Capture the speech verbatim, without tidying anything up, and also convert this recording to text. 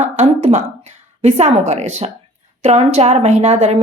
અંતમાં વિસામો કરે છે. ત્રણ ચાર મહિના દરમિયાન.